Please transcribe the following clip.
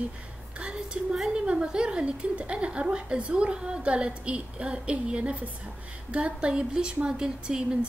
قالت المعلمة ما غيرها اللي كنت أنا أروح أزورها؟ قالت إيه، هي نفسها. قالت طيب ليش ما قلتي من؟